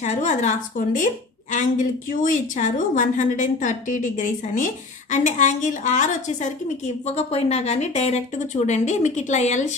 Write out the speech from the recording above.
అది రాసుకోండి. Angle Q ఇచ్చారు 130 డిగ్రీస్ అని. And angle are వచ్చేసరికి మీకు ఇవ్వకపోయినా కానీ డైరెక్ట్గా చూడండి, మీకు ఇట్లా ఎల్.